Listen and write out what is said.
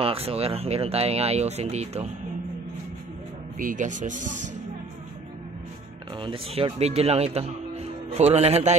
Mga kasower, meron tayong ayusin dito. Pegasus. Oh, this short video lang ito. Puro na lang tayo.